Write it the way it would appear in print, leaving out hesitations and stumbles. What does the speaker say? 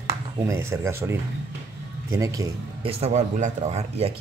Humedecer gasolina. Tiene que esta válvula trabajar y aquí.